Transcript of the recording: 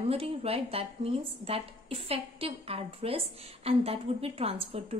Memory, right? That means that effective address, and that would be transferred to